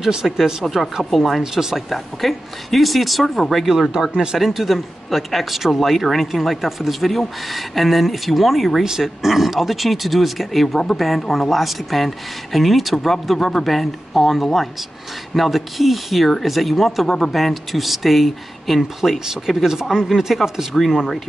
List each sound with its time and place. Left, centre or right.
0.0 s speech: centre
0.7 s speech: centre
1.4 s speech: centre
1.9 s speech: centre
4.1 s speech: right
4.4 s speech: centre